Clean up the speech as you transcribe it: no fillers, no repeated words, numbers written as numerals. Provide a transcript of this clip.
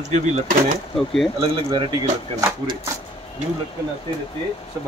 के भी लटकन है। ओके। अलग अलग वैरायटी के लटकन है, पूरे न्यू लटकन आते रहते हैं सब।